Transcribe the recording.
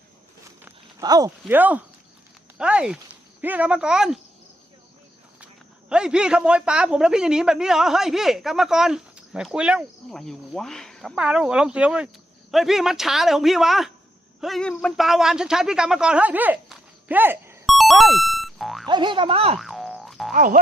เอ้าเดี๋ยว เฮ้ย พี่กลับมาก่อน เฮ้ยพี่ขโมยปลาผมแล้วพี่จะหนีแบบนี้เหรอ เฮ้ยพี่กลับมาก่อน ไม่คุยแล้ว อะไรวะ กลับบ้านแล้วอารมณ์เสียเว้ย เฮ้ยพี่มัดฉาอะไรของพี่วะ เฮ้ยนี่มันปลาวานชัดๆพี่กลับมาก่อน เฮ้ยพี่ พี่ เฮ้ย เฮ้ยพี่กลับมา เอ้าเฮ้ย